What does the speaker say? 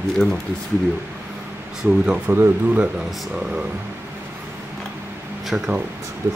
The end of this video. So without further ado, let us check out the